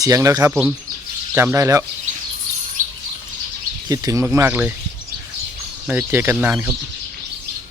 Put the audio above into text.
เสียงแล้วครับผม จำได้แล้ว คิดถึงมาก ๆ เลย ไม่ได้เจอกันนานครับ